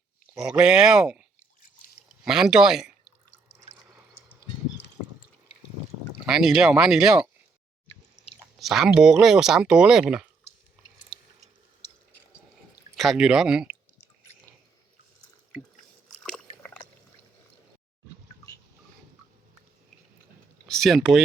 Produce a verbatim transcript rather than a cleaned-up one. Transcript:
บอกแล้ว มานจ้อย มานอีกแล้วมานอีกแล้ว สามโบกเลยโอ้สามตัวเลยพุ่นน่ะ คักอยู่ดอก เสี้ยนปุ๋ย